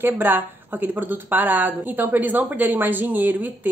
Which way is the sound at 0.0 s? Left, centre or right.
Right.